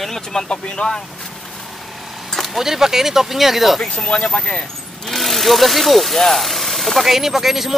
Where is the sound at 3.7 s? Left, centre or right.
Left.